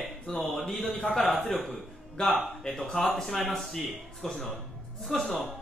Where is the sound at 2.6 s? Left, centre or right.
Centre.